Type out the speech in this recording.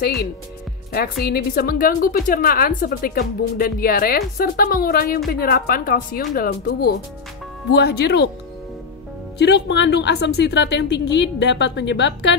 Reaksi ini bisa mengganggu pencernaan seperti kembung dan diare, serta mengurangi penyerapan kalsium dalam tubuh. Buah jeruk. Jeruk mengandung asam sitrat yang tinggi dapat menyebabkan